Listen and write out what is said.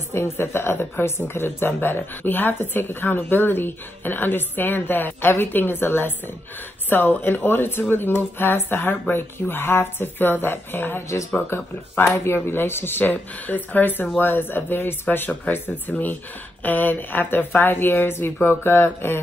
Things that the other person could have done better. We have to take accountability and understand that everything is a lesson. So in order to really move past the heartbreak, you have to feel that pain. I just broke up in a 5-year relationship. This person was a very special person to me. And after 5 years, we broke up, and